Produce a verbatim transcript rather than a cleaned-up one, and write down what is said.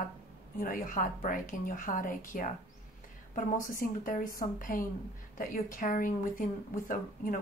You know, your heartbreak and your heartache here. But I'm also seeing that there is some pain that you're carrying within, with a, you know,